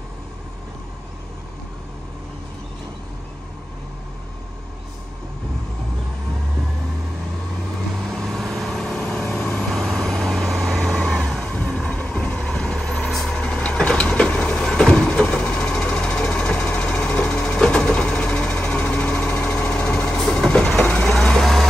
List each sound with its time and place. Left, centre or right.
8.1 s vehicle: centre
9.7 s vehicle: centre
11.5 s vehicle: centre
13.4 s vehicle: centre
15.2 s a sound: left
18.8 s engine: left
20.2 s train: centre
20.8 s vehicle: centre